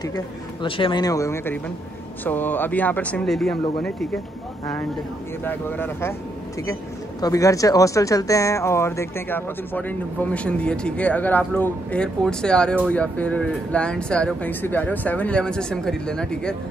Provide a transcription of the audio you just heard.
ठीक है, मतलब 6 महीने हो गए होंगे करीबन। सो अभी यहाँ पर सिम ले ली हम लोगों ने, ठीक है, एंड ये बैग वगैरह रखा है, ठीक है। तो अभी घर हॉस्टल चलते हैं और देखते हैं क्या बहुत इंपॉर्टेंट इन्फॉर्मेशन दी है, ठीक है। अगर आप लोग एयरपोर्ट से आ रहे हो या फिर लैंड से आ रहे हो, कहीं से भी आ रहे हो, 7-Eleven से सिम खरीद लेना, ठीक है।